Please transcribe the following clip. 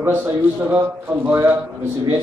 Союзного конвоя.